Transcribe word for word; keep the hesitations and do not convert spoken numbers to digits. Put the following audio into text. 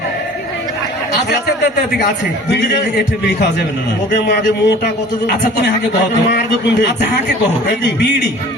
আচ্ছা আচ্ছা আচ্ছা, আচ্ছা, ঠিক আছে, বিড়ি এটা বিড়ি খাওয়া যাবে না, না। ওকে মাগে মোটা কত দূর। আচ্ছা তুমি হাঁকে কহ তো। মারবে কোনঠে? আচ্ছা হাঁকে কহ, এই বিড়ি।